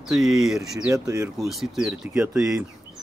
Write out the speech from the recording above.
Ir žiūrėtojai, ir klausytojai, ir tikėtojai.